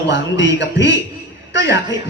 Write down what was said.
หวังดีกับพี่ ก็อยากให้